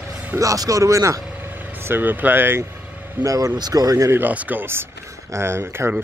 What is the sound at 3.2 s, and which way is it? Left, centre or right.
Speech, right.